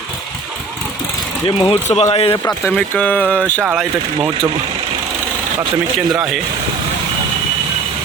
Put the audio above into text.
हे महोत्सव बघा, हे प्राथमिक शाळा इथं महोत्सव प्राथमिक केंद्र आहे.